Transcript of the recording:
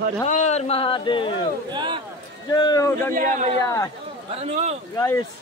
हर हर महादेव, जय हो गंगा मैया। गाइस।